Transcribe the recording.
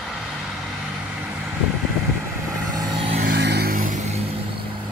(no speech)